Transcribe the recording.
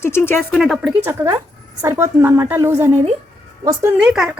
Stitching చేసుకునేటప్పటికి చక్కగా సరిపోతుంది అనమాట. లూజ్ అనేది వస్తుంది.